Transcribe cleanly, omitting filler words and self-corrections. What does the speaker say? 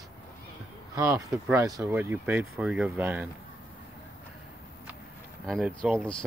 Half the price of what you paid for your van. And it's all the same.